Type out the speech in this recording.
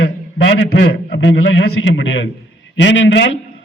பாதிப்பு அப்படின்னு எல்லாம் யோசிக்க முடியாது. ஏனென்றால்